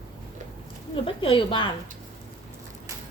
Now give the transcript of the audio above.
หรือไปเจออยู่บ้าน